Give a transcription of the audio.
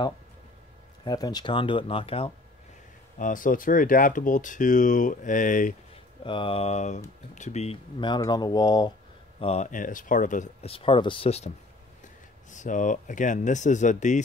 Half-inch conduit knockout. So it's very adaptable to be mounted on the wall as part of a system. So again, this is a